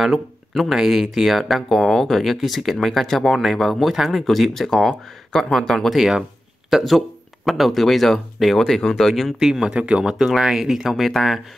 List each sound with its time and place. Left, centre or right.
0.0 s speech: centre
5.9 s speech: centre
9.4 s speech: centre
9.8 s speech: right
10.1 s speech: centre